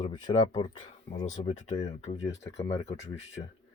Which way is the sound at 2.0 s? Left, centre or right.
Left.